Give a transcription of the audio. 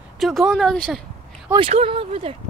Go on the other side. Oh, he's going over there.